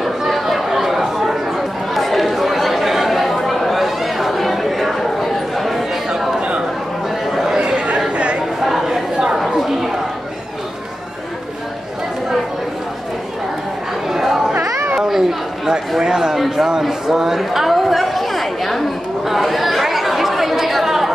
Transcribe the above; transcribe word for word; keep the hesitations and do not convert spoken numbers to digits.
Tony McGuinn, I'm John's son. Oh, okay. I'm uh, Brad, just.